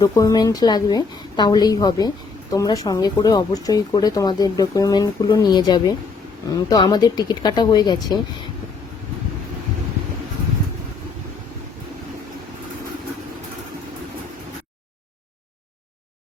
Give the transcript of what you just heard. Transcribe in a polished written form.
Document লাগবে, তাহলেই হবে। তোমরা সঙ্গে করে অবশ্যই করে তোমাদের ডকুমেন্টগুলো নিয়ে যাবে। তো আমাদের টিকিট কাটা হয়ে গেছে।